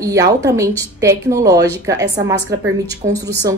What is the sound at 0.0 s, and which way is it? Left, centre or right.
Speech, centre.